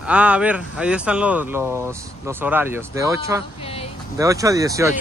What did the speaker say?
Ah, a ver, ahí están los horarios, de 8 a 18.